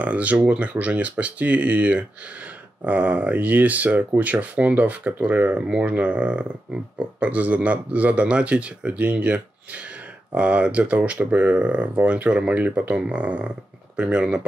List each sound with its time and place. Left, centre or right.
0.0 s speech: centre